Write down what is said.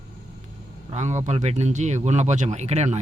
రాంగోపాల్పేట నుంచి గుండ్లపోచమ్మ ఇక్కడే ఉన్నా.